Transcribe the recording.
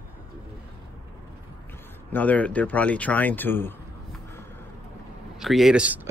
Now they're probably trying to create a